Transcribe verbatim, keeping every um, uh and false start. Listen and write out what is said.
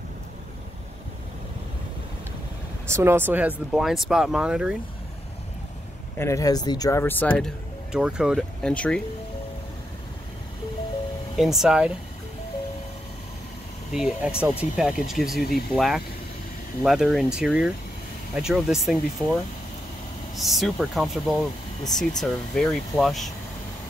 This one also has the blind spot monitoring, and it has the driver's side door code entry. Inside, the X L T package gives you the black leather interior. I drove this thing before. Super comfortable. The seats are very plush.